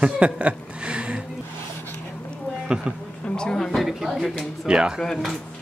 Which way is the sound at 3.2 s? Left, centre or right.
Centre.